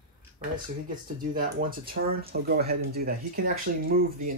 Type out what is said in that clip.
All right, so he gets to do that once a turn. He'll go ahead and do that. He can actually move the